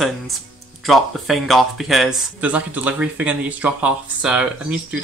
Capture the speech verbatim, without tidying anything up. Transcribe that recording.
And drop the thing off because there's like a delivery thing I need to drop off, so I need to do